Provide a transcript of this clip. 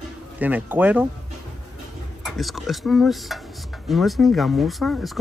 Tiene cuero. Esto no es ni gamuza, es